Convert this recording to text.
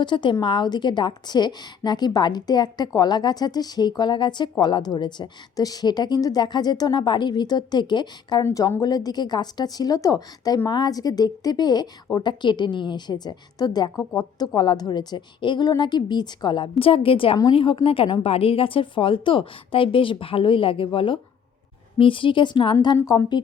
গোছাতে মা ওদিকে ডাকছে, নাকি বাড়িতে একটা কলা গাছ আছে, সেই কলা গাছে কলা ধরেছে। তো সেটা কিন্তু দেখা যেত না বাড়ির ভিতর থেকে, কারণ জঙ্গলের দিকে গাছটা ছিল তো, তাই মা আজকে দেখতে পেয়ে ওটা কেটে নিয়ে এসেছে। তো দেখো কত কলা ধরেছে, এগুলো নাকি বীজ কলা। যাকগে যেমনই হোক না কেন বাড়ির গাছের ফল তো, তাই বেশ ভালোই লাগে বলো। মিছরিকে স্নান ধান কমপ্লিট।